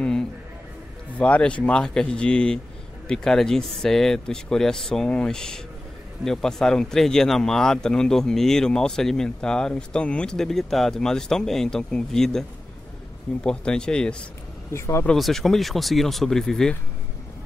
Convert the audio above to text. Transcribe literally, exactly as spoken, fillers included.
Várias marcas de picada de insetos, escoriações. Entendeu? Passaram três dias na mata, não dormiram, mal se alimentaram, estão muito debilitados, mas estão bem, estão com vida. O importante é isso. Deixa eu falar para vocês como eles conseguiram sobreviver.